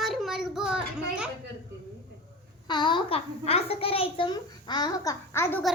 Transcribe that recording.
Normal गो काय? करते मी काय? हा हो का, असं करायचं. हो का, अगोदर.